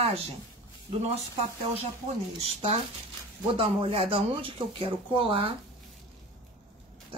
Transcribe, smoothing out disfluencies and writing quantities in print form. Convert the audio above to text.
Do nosso papel japonês, tá? Vou dar uma olhada onde que eu quero colar. Tá?